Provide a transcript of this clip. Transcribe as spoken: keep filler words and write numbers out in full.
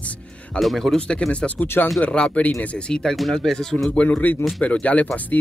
A lo mejor usted que me está escuchando es rapper y necesita algunas veces unos buenos ritmos, pero ya le fastidia.